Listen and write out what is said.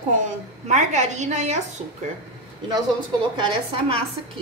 Com margarina e açúcar. E nós vamos colocar essa massa aqui.